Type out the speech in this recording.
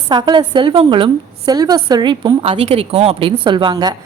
சகல செல்வங்களும் செல்வ செழிப்பும் அதிகரிக்கும் அப்படின்னு சொல்லுவாங்க.